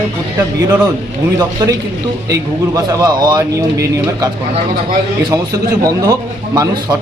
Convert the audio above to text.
প্রতিটা বিএলওরও ভূমি দপ্তরেই কিন্তু এই ঘুঘুর বাসা বা অনিয়ম বেনিয়মের কাজকর্ম চলছে। এই সমস্ত কিছু বন্ধ হোক, মানুষ।